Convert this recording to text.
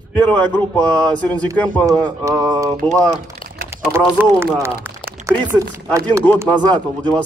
Первая группа Сюрензи Кэмпа была образована 31 год назад во Владивостоке.